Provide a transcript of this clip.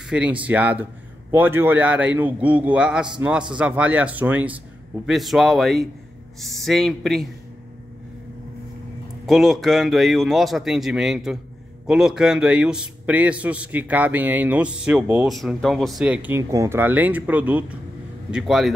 Diferenciado. Pode olhar aí no Google as nossas avaliações. O pessoal aí sempre colocando aí o nosso atendimento, colocando aí os preços que cabem aí no seu bolso. Então você aqui encontra, além de produto de qualidade.